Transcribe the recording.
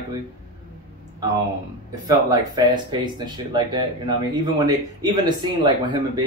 It felt like fast paced and shit like that. You know what I mean? Even the scene like when him and